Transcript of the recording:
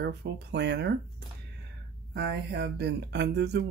Prayerful Planner. I have been under the